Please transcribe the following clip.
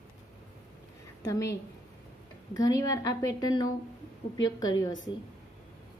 તમે ઘણીવાર આ પેટર્નનો ઉપયોગ કર્યો હશે.